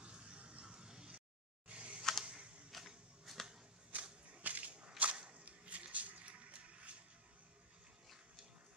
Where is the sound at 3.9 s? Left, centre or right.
Right.